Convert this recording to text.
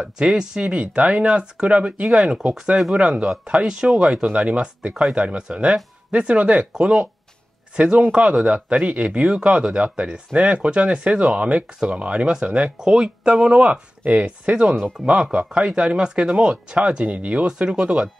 JCB ダイナースクラブ以外の国際ブランドは対象外となりますって書いてありますよね。ですので、このセゾンカードであったり、ビューカードであったりですね。こちらね、セゾンアメックスとかもありますよね。こういったものは、セゾンのマークは書いてありますけども、チャージに利用することが